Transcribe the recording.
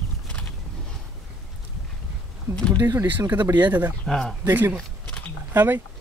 ଗୋଟେ ଡିଷ୍ଟାନ୍ସ କେତେ ବଢ଼ିଆ ଦାଦା। ହଁ। देख ली। हाँ भाई।